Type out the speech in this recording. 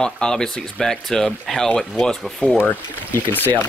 Obviously it's back to how it was before. You can see I've